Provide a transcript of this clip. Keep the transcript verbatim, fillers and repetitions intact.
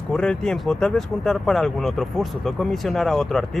Transcurre el tiempo, tal vez juntar para algún otro fursuit o comisionar a otro artista.